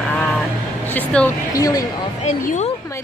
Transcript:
She's still peeling off. And you, my